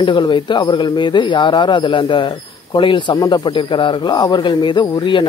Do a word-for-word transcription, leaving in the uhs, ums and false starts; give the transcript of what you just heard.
வேண்டுகோள் வைத்து அவர்கள் மீது யார் யார் அதில் அந்த கொலையில் சம்பந்தப்பட்டிருக்கிறார்களோ அவர்கள் மீது உரிய.